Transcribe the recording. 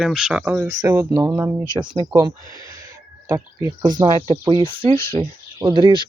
Але все одно вона мені часником, так, як знаєте, поїсиш і одріж.